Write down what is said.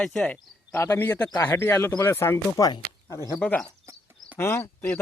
आहे. तर आता मी आता काहाटी आलो, तुम्हाला सांगतो पाय. आता हे बघा, हां, तर इथं.